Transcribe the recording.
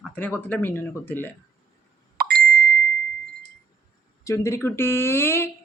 അത്തനെ കൊത്തില്ല, മിന്നുവിനെ കൊത്തില്ല. ചുന്തിരിക്കുട്ടി.